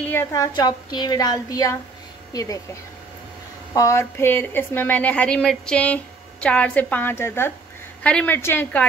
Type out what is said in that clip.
लिया था, चॉप किए हुए डाल दिया, ये देखें। और फिर इसमें मैंने हरी मिर्चें 4 से 5 अदद हरी मिर्चें काट।